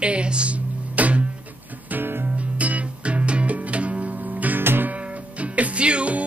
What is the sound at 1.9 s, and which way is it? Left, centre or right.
Music, right.